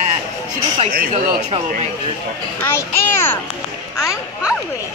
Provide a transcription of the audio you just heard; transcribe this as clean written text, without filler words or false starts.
She looks like she's a little troublemaker. I am. I'm hungry.